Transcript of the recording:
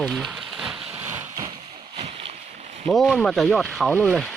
ผม โน้นมาจากยอดเขานู่นเลย